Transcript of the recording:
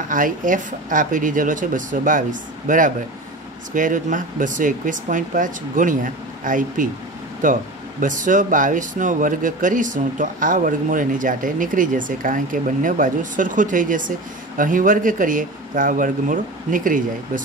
IF આપી દીધેલો છે 222, બરાબર સ્ક્વેર રૂટમાં 221.5 ગુણ્યા આઈપી. તો 222નો વર્ગ કરીશું તો આ વર્ગમૂળ એની જાતે નીકળી જશે, કારણ કે બંને બાજુ સરખું થઈ જશે. અહીં વર્ગ કરીએ તો આ વર્ગમૂળ નીકળી જાય.